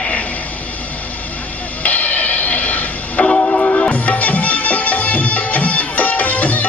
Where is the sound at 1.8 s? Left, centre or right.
Left.